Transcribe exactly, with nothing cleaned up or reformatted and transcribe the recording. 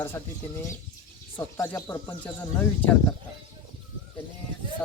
साठी त्यांनी स्वतःच्या प्रपंचाचा न विचार करता त्यांनी.